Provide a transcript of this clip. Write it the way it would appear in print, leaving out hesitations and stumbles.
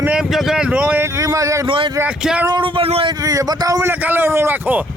તમે એમ કહો કે નો એન્ટ્રીમાં છે, નો એન્ટ્રી. આખા રોડ ઉપર નો એન્ટ્રી છે. બતાવો મને કાલે રોડ આખો.